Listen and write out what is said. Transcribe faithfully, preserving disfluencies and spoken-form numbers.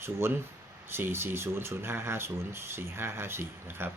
ศูนย์ สี่ สี่ ศูนย์ ศูนย์ ห้า ห้า ศูนย์ สี่ ห้า ห้า สี่ นะครับ